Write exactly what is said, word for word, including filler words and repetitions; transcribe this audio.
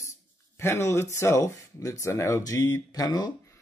Panel itself, it's an L G panel.